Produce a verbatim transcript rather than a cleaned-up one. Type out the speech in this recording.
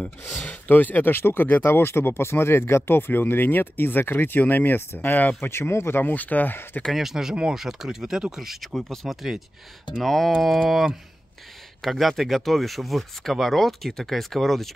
То есть эта штука для того, чтобы посмотреть, готов ли он или нет, и закрыть ее на место. А почему? Потому что ты, конечно же, можешь открыть вот эту крышечку и посмотреть. Но когда ты готовишь в сковородке, такая сковородочка,